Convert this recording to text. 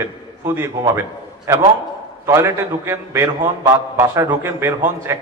ফু দিয়ে ঘুমাবেন। এবং টয়লেটে ঢুকেন বের হন বা বাসায় ঢুকেন বের হন,